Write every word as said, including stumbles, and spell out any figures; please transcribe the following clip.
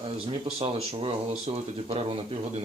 ЗМІ писали, що ви оголосили тоді перерву на півгодини.